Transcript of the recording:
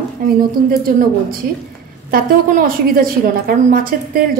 আমি নতুনদের জন্য বলছি, তাতেও কোনো অসুবিধা ছিল না, কারণ মাছের তেল।